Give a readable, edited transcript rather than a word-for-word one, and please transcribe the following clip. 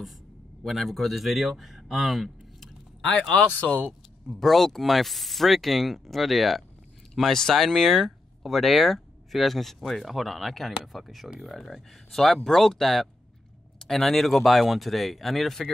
When I record this video. I also broke my freaking, where they at? My side mirror over there. If you guys can, wait, hold on. I can't even fucking show you guys, right? So I broke that, and I need to go buy one today. I need to figure